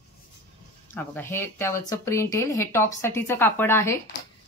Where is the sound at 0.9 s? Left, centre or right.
Centre.